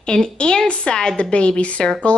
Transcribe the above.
And inside the baby circle,